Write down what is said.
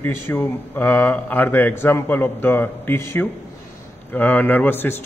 Tissue are the example of the tissue. Nervous system.